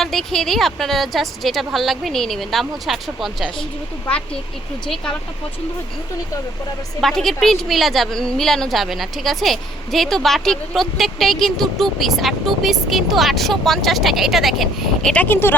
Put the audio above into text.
দেখিয়ে দিই, আপনারা জাস্ট যেটা ভালো লাগবে নিয়ে নেবেন। দাম হচ্ছে 850। যেহেতু বাটিক, একটু যে কালারটা পছন্দ হয় দ্রুত নিতে হবে, পরে আবার বাটিকের প্রিন্ট মিলানো যাবে না, ঠিক আছে? যেহেতু বাটিক প্রত্যেকটাই কিন্তু টু পিস, আর টু পিস কিন্তু 850 টাকা। এটা দেখেন, এটা কিন্তু।